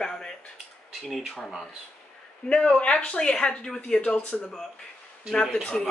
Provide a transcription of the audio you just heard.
About it. Teenage hormones. No, actually it had to do with the adults in the book, not the teenagers.